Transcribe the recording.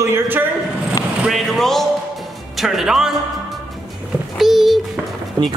Your turn. Ready to roll? Turn it on. Beep. Nico.